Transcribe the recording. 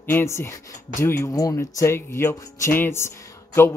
Antsy, do you want to take your chance? Go.